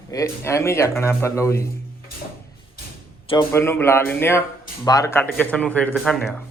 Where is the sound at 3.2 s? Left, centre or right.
Centre.